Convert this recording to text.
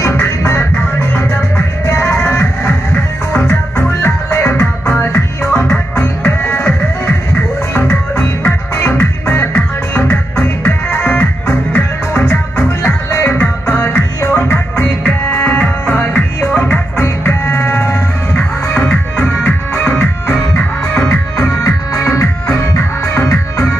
(no speech)